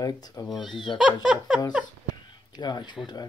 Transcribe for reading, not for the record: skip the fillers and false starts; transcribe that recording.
Aber sie sagt gleich auch was. Ja, ich wollte